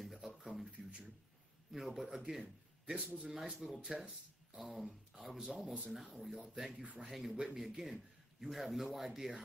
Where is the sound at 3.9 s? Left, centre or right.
Right.